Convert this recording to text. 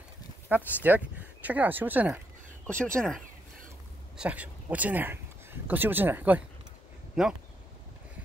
Not the stick. Check it out. See what's in there. Go see what's in there. Sax, what's in there? Go see what's in there. Go ahead. No?